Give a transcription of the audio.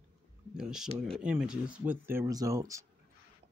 They'll show their images with their results.